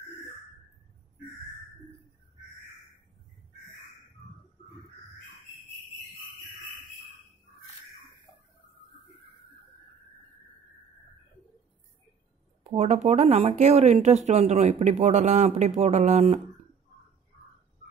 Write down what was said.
போட போட நமக்கே ஒரு இன்ட்ரெஸ்ட் வந்துடும், இப்படி போடலாம் அப்படி போடலான்னு.